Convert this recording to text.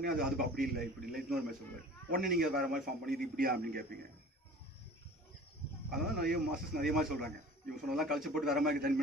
அது அப்படி இல்லை, இப்படி இல்லை, இன்னொரு மாதிரி சொல்லுவார். உடனே நீங்கள் வேறு மாதிரி ஃபார்ம் பண்ணி இது இப்படியா அப்படின்னு கேட்பீங்க. அதனால நிறைய மாஸ்டர்ஸ் நிறைய மாதிரி சொல்கிறாங்க. இவங்க சொன்னதெல்லாம் கழிச்சு போட்டு வேறு மாதிரி டிசைன்.